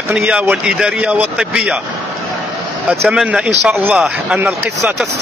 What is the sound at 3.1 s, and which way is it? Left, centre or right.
A man's voice, centre.